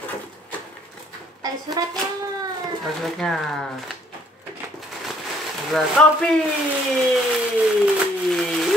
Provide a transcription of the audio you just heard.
Ada suratnya. Ada suratnya. Adalah topi.